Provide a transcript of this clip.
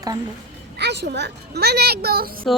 কাণ্ড। আসো মা, মানে একবার। তো।